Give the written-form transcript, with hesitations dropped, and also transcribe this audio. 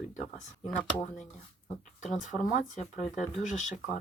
До вас і наповнення. От трансформація пройде дуже шикарно.